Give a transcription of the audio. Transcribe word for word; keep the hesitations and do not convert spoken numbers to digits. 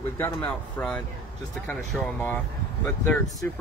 We've got them out front just to kind of show them off, but they're super.